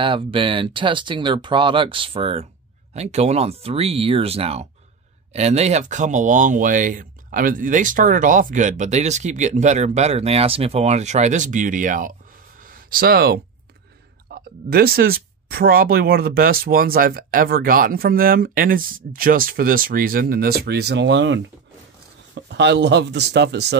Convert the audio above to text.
Have been testing their products for, I think, going on 3 years now. And they have come a long way. I mean, they started off good, but they just keep getting better and better. And they asked me if I wanted to try this beauty out. So, this is probably one of the best ones I've ever gotten from them. And it's just for this reason and this reason alone. I love the stuff it says.